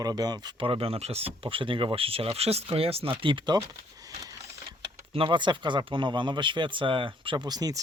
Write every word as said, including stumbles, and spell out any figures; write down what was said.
porobione przez poprzedniego właściciela. Wszystko jest na tip-top. Nowa cewka zapłonowa, nowe świece, przepustnice.